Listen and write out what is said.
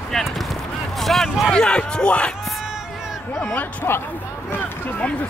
Son, you twat! Why am I a twat? Your mum's a